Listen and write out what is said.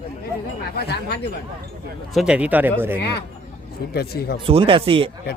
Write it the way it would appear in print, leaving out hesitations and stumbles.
สนใจติดต่อได้เบอร์ใดเนี่ย 084ครับ 084